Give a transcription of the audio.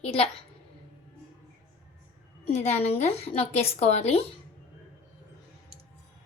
ఇలా నిదానంగా నొక్కేసుకోవాలి.